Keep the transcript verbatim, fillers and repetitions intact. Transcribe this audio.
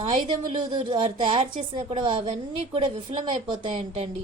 ఆయుధములు వారు తయారు చేసినా కూడా అవన్నీ కూడా విఫలమైపోతాయంటండి.